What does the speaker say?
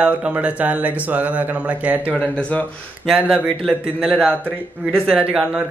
എല്ലാവർക്കും നമ്മുടെ ചാനലിലേക്ക് സ്വാഗതം. നമ്മളെ കാറ്റ് ഇവിടെ ഉണ്ട്. സോ ഞാനിതാ വീട്ടിലെത്തി. ഇന്നലെ രാത്രി വീഡിയോ സ്ഥിരമായിട്ട് കാണുന്നവർക്ക്.